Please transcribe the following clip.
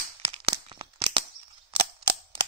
(no speech)